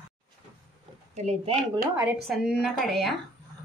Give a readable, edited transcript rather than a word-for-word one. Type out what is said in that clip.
ಇತ್ತೆ ಎಂಕುಲು ಅರೆಪು ಸಣ್ಣ ಕಡೆಯ.